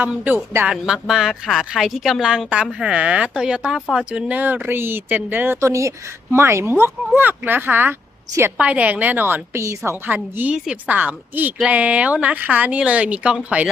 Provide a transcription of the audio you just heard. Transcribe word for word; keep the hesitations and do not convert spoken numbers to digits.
ความดุดันมาก ๆ ค่ะ ใครที่กำลังตามหา Toyota Fortuner Legender ตัวนี้ใหม่มวกๆนะคะ เฉียดป้ายแดงแน่นอนปี สองพันยี่สิบสาม อีกแล้วนะคะ นี่เลยมีกล้องถอย